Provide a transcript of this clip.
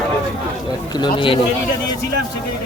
1 kilo নিয়ে নিই।